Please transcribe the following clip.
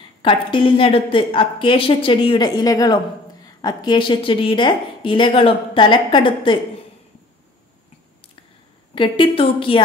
കട്ടിലിനടുത്ത് അക്കേഷ്യച്ചെടിയുടെ ഇലകളും തലക്കടുത്ത് കെട്ടിത്തൂക്കിയ